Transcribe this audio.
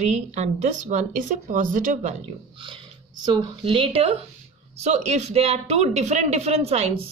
3, and this one is a positive value. So later, so if there are two different, different signs,